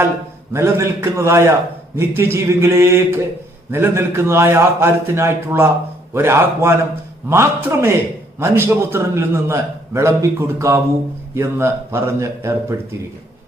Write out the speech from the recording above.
നിലനിൽക്കുന്നതായ നിത്യജീവിങ്കിലേക്ക് നിലനിൽക്കുന്നതായ ആഹാരത്തിനായിട്ടുള്ള ഒരാഹ്വാനം മാത്രമേ മനുഷ്യപുത്രനിൽ നിന്ന് വിളമ്പിക്കൊടുക്കാവൂ എന്ന് പറഞ്ഞ് ഏർപ്പെടുത്തിയിരിക്കുന്നു.